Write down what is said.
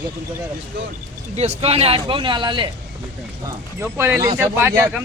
Discount आज भाऊ आले जो पहिले 5,000 कम.